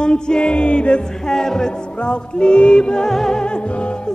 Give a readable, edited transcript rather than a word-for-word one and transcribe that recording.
Und jedes Herz braucht Liebe.